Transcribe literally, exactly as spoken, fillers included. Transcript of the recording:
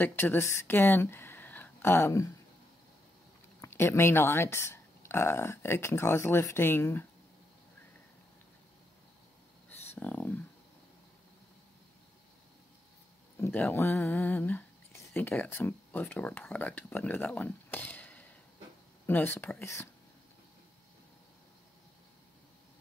Stick to the skin. Um, it may not. Uh, it can cause lifting. So that one, I think I got some leftover product up under that one. No surprise.